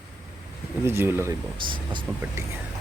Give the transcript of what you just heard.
ഇത് jewellery box, ഭസ്മപ്പെട്ടി.